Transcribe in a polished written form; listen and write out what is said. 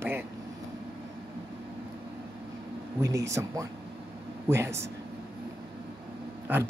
Japan. We need someone who has.